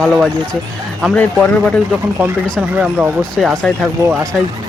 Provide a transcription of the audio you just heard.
ভালো বাজিয়েছে। আমরা এর পরের বারে যখন কম্পিটিশান হবে আমরা অবশ্যই আশায় থাকবো, আশায়।